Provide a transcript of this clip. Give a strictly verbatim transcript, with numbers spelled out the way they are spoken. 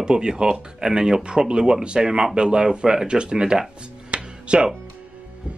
Above your hook, and then you'll probably want the same amount below for adjusting the depth. So.